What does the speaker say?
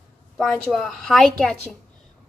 पांचवा, high catching.